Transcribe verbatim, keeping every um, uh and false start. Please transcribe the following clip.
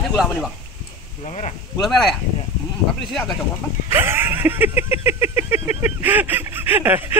Ini gula apa nih, Bang? Gula merah. Gula merah ya? Ya. Hmm, tapi di sini agak coklat, Bang.